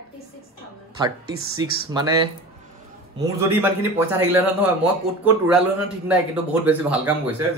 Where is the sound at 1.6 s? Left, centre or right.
Centre.